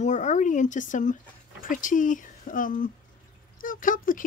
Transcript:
We're already into some pretty complicated.